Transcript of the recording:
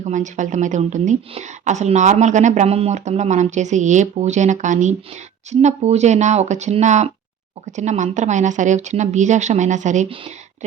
మంచి ఫలితం అయితే ఉంటుంది. అసలు నార్మల్గానే బ్రహ్మ ముహూర్తంలో మనం చేసే ఏ పూజ అయినా కానీ, చిన్న పూజ అయినా, ఒక చిన్న మంత్రమైనా సరే, ఒక చిన్న బీజాక్షరమైనా సరే.